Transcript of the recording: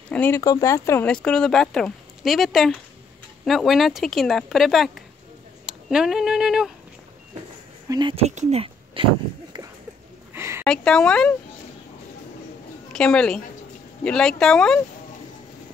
I need to go bathroom. Let's go to the bathroom. Leave it there. No, we're not taking that. Put it back. No, no, no, no, no. We're not taking that. Like that one? Kimberly, you like that one?